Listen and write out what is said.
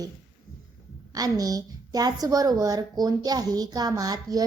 आणि त्याचबरोबर कोणत्याही कामात यश.